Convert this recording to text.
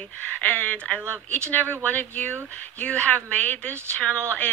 And I love each and every one of you. You have made this channel.